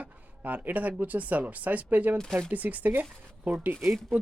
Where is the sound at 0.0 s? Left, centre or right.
Right.